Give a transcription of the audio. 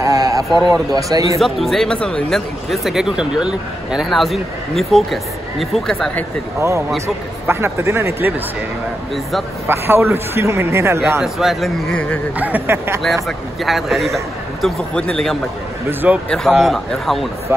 ا forward واسيب. بالظبط. وزي مثلا لسه جاجو كان بيقول لي يعني إحنا عاوزين ن focus على الحتة دي. ن focus. فإحنا ابتدينا نتلبس يعني. بالظبط. فحاولوا تشيلوا مننا اللعنة. يعني انت شوية تلاقي نفسك في حاجات غريبة وبتنفخ في ودن اللي جنبك يعني. بالظبط. ارحمونا ارحمونا.